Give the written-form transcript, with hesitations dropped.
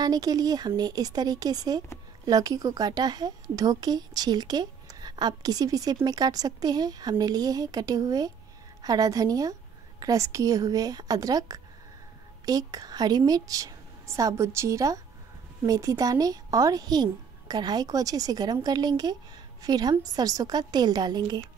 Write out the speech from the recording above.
बनाने के लिए हमने इस तरीके से लौकी को काटा है, धो के छील के। आप किसी भी शेप में काट सकते हैं। हमने लिए हैं कटे हुए हरा धनिया, क्रश किए हुए अदरक, एक हरी मिर्च, साबुत जीरा, मेथी दाने और हींग। कढ़ाई को अच्छे से गर्म कर लेंगे, फिर हम सरसों का तेल डालेंगे।